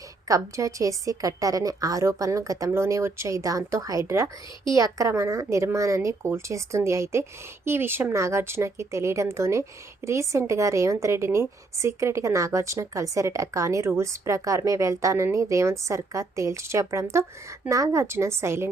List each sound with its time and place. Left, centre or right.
0.3 s a woman's voice: right